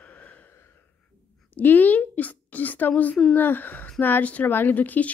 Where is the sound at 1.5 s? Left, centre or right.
Left.